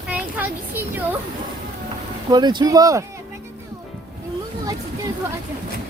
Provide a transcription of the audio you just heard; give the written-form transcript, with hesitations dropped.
아니, 가기 싫어. 빨리 출발! 이모부가 진짜 좋아하죠.